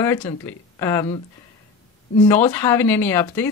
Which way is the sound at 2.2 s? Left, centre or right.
Centre.